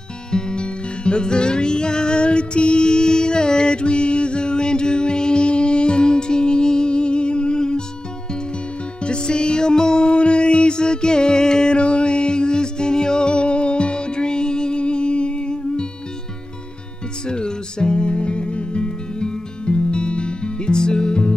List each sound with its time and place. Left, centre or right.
0.3 s music: left
9.0 s music: left
17.3 s music: left